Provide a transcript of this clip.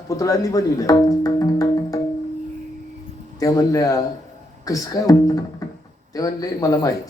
पुतळ्यांनी बनविल्या. त्या म्हणल्या, कसं काय वाटलं? ते म्हणले, मला माहिती.